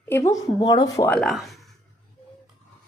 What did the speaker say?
এবং বরফওয়ালা।